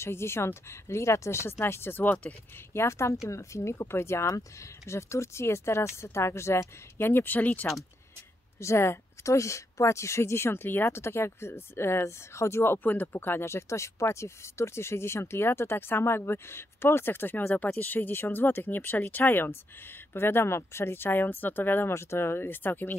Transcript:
60 lira to jest 16 zł. Ja w tamtym filmiku powiedziałam, że w Turcji jest teraz tak, że ja nie przeliczam, że ktoś płaci 60 lira, to tak jak chodziło o płyn do płukania, że ktoś płaci w Turcji 60 lira, to tak samo jakby w Polsce ktoś miał zapłacić 60 zł, nie przeliczając. Bo wiadomo, przeliczając, no to wiadomo, że to jest całkiem